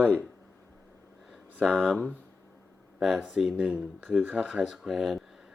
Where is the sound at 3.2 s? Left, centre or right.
Centre.